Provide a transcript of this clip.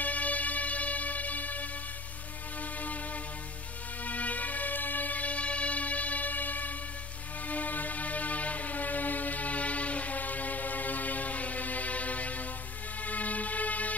(no speech)